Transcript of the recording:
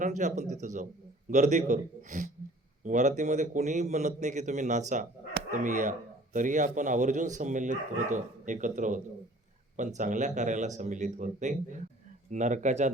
जे आपण तिथं जाऊ, गर्दी करू. वरातीमध्ये कोणीही म्हणत नाही की तुम्ही नाचा, तुम्ही या, तरीही आपण आवर्जून सम्मिलित होतो, एकत्र होतो, पण चांगल्या कार्याला सम्मिलित होत नाही. नरकाच्या.